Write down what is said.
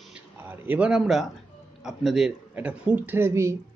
আর এবার আমরা আপনাদের একটা ফুড থেরাপি।